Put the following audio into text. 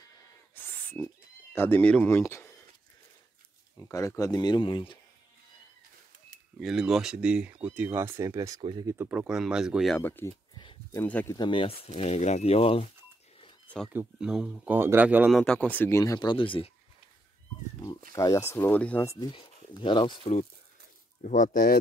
Admiro muito. Um cara que eu admiro muito. Ele gosta de cultivar sempre as coisas aqui. Tô procurando mais goiaba aqui. Temos aqui também a graviola. Só que a graviola não tá conseguindo reproduzir. Cai as flores antes de gerar os frutos. Eu vou até